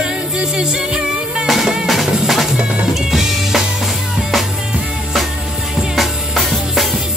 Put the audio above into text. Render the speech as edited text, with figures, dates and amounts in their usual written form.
自信是配备。